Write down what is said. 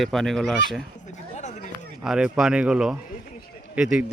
এই পানিগুলো আসে, আর এই পানিগুলো এদিক।